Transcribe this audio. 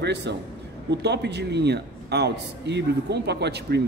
Versão. O top de linha Altis híbrido com pacote premium.